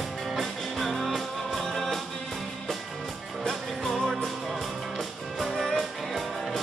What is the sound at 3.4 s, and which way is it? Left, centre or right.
Music, centre.